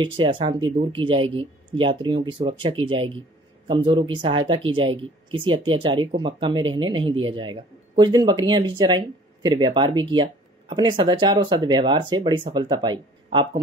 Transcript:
से अशांति दूर की जाएगी, यात्रियों की सुरक्षा की जाएगी, कमजोरों की सहायता की जाएगी, किसी अत्याचारी को मक्का में रहने नहीं दिया जाएगा। कुछ दिन बकरियां भी चराई, फिर व्यापार भी किया। अपने सदाचार और सद्व्यवहार से बड़ी सफलता पाई। आपको।